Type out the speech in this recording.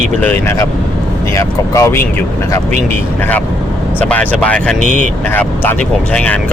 ไปเลยนะครับ นี่ครับก็วิ่งอยู่นะครับ วิ่งดีนะครับ สบายสบายคันนี้นะครับ ตามที่ผมใช้งาน